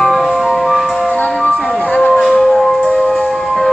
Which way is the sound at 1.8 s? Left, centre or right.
Left.